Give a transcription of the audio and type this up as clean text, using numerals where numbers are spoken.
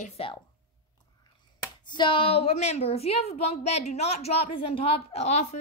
They fell. So remember, if you have a bunk bed, do not drop this on top off of